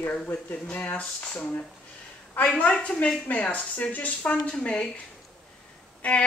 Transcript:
Here with the masks on it. I like to make masks. They're just fun to make.